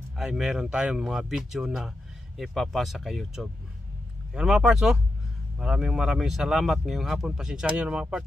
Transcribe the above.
Ay meron tayong mga video na ipapasa kay YouTube. Yan mga parts, no? Maraming maraming salamat ngayong hapon. Pasensya nyo na mga parts.